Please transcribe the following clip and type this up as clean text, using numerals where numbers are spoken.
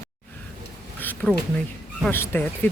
Шпротний паштет від